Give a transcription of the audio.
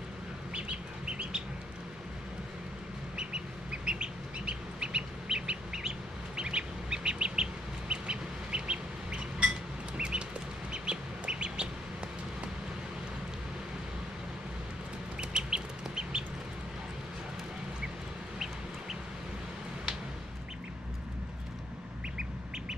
(no speech)